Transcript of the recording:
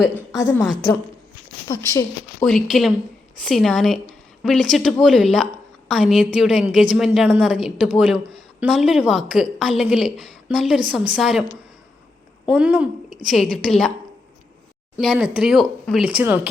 അത് മാത്രം. പക്ഷേ ഒരിക്കലും സിനാന് വിളിച്ചിട്ട് പോലുമില്ല. അനിയത്തിയുടെ എൻഗേജ്മെൻ്റ് ആണെന്ന് അറിഞ്ഞിട്ട് പോലും നല്ലൊരു വാക്ക് അല്ലെങ്കിൽ നല്ലൊരു സംസാരം ഒന്നും ചെയ്തിട്ടില്ല. ഞാൻ എത്രയോ വിളിച്ചു നോക്കി.